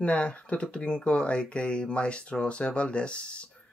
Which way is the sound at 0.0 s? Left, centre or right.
Left.